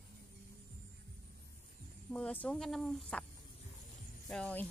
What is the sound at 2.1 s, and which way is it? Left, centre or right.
Speech, centre.